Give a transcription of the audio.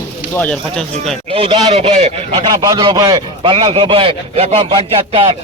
2050 रुपये. 9, 10 रुपये, 11, 5 रुपये, 50 रुपये, 51, 75.